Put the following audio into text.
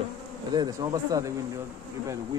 Vedete, sono passate quindi, ripeto,